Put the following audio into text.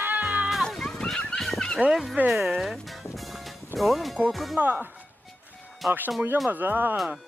Efe. Oğlum korkutma. Akşam uyuyamaz ha.